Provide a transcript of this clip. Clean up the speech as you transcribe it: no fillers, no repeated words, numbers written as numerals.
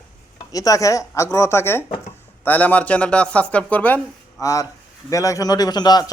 থাকে, আগ্রহ থাকে, তাহলে আমার চ্যানেলটা সাবস্ক্রাইব করবেন আর বেল আইকন নোটিফিকেশনটা।